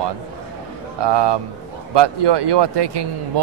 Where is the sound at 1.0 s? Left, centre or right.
Right.